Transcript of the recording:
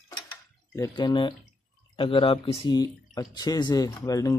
लेकिन अगर आप किसी अच्छे से वेल्डिंग।